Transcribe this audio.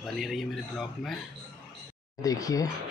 बने रहिए मेरे ब्लॉग में। देखिए।